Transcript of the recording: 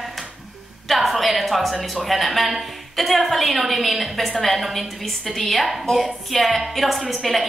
Därför är det ett tag sedan ni såg henne. Men det är i alla fall Lina och det är min bästa vän om ni inte visste det. Och idag ska vi spela